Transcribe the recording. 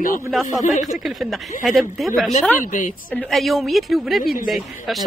لبنى صديقتك الفنه. هذا بالذهب 10 في البيت، يومية لبنى في البيت.